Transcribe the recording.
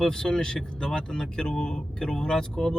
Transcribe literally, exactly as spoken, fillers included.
В суміші давати на Кірово- Кіровоградську область.